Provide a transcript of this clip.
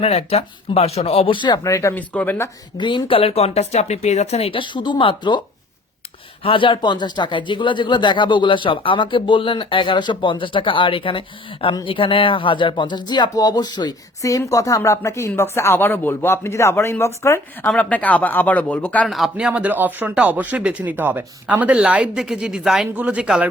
একটা ভার্সন, অবশ্যই আপনারা এটা মিস করবেন না। গ্রিন কালার কন্ট্রাস্টে আপনি পেয়ে যাচ্ছেন এটা শুধুমাত্র 1050 টাকায়। যেগুলো যেগুলো দেখাবো ওগুলো সব আমাকে বললেন 1150 টাকা, আর এখানে 1050। জি আপু, অবশ্যই সেম কথা আমরা আপনাকে ইনবক্সে আবারও বলবো। আপনি যদি আবারও ইনবক্স করেন, আমরা আপনাকে আবারও বলবো, কারণ আপনি আমাদের অপশনটা অবশ্যই বেছে নিতে হবে। আমাদের লাইভ দেখে যে ডিজাইনগুলো, যে কালার।